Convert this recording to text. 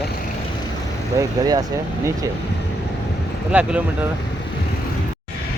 ભાઈ ગયા છે નીચે. કેટલા કિલોમીટર?